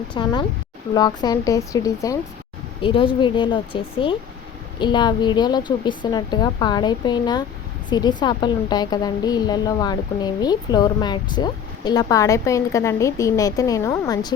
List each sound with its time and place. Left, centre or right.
0.1 s a woman's voice: centre